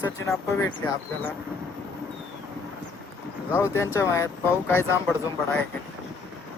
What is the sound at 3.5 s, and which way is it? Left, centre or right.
Speech, centre.